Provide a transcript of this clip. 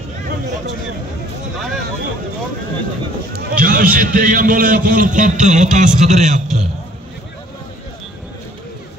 Jamshid degan bola yo'qolib qolibdi, otasi qidiryapti.